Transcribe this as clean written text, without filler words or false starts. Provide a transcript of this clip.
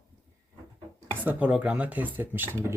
Kısa programla test etmiştim biliyorsunuz.